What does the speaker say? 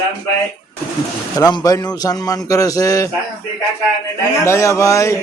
રામભાઈનું સન્માન કરે છે ડાયાભાઈ.